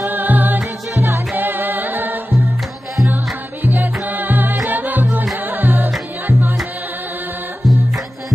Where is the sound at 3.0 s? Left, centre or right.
Right.